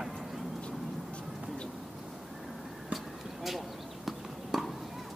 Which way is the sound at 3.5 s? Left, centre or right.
Centre.